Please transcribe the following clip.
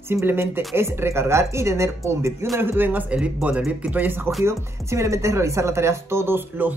Simplemente es recargar y tener un VIP. Y una vez que tú tengas el VIP, bueno, el VIP que tú hayas escogido, simplemente es realizar las tareas todos los